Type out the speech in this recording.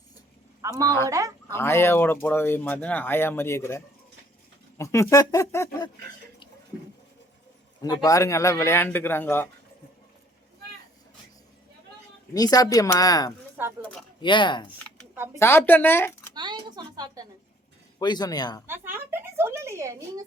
அம்மாவோட. ஆயாவோட புடவை மாதிரி ஆயா மாதிரியே இருக்கிற. இங்க பாருங்க, எல்லாம் விளையாண்டுக்கிறாங்க. நீ சாப்பிட்டியம்மா? இன்னும் சாப்பிடலப்பா. ஏன்? தம்பி. சாப்பிட்டேனே. நான் எங்க சொன்ன சாப்பிட்டேன்னு? போய் சொன்னியா? நான் சாப்பிட்டேனே சொல்லலையே. நீங்க.